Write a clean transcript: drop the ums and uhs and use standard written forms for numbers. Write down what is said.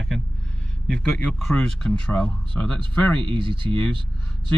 You've got your cruise control, so that's very easy to use. So